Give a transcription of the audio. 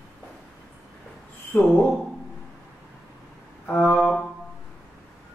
So